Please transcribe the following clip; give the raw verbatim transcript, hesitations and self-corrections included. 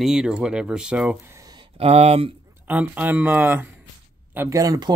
Need or whatever. So um, I'm I'm uh, I've got an appointment.